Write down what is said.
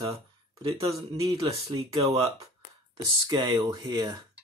but it doesn't needlessly go up the scale here.